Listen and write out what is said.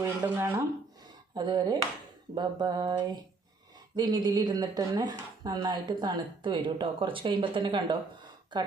വീണ്ടും കാണാം. അതുവരെ ബൈ. ഇതിനി ഇതിലിരുന്നിട്ട് തന്നെ നന്നായിട്ട് തണുത്ത് വരും കേട്ടോ. കുറച്ച് കഴിയുമ്പോൾ തന്നെ കണ്ടോ.